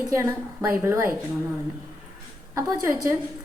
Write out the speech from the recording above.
Bible വായിക്കണമെന്ന് പറഞ്ഞു. അപ്പോൾ ചോദിച്ചു,